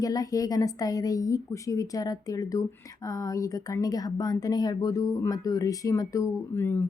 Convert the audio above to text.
ಎಲ್ಲ ಹೇಗೆ ಅನ್ನಿಸ್ತಾ ಇದೆ ಈ ಖುಷಿ ವಿಚಾರ ತಿಳಿದು? ಈಗ ಕಣ್ಣಿಗೆ ಹಬ್ಬ ಅಂತಲೇ ಹೇಳ್ಬೋದು. ಮತ್ತು ರಿಷಿ ಮತ್ತು.